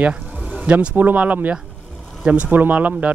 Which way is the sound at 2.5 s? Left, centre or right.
Right.